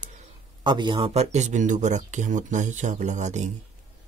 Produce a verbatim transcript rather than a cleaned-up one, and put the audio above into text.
अब यहाँ पर इस बिंदु पर रख के हम उतना ही चाप लगा देंगे।